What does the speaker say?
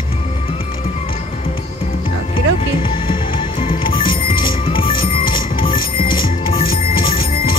Okie dokie.